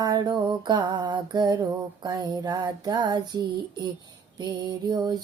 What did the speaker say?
કાળો ઘાઘરો કાંઈ રાધાજી એ પહેર્યો.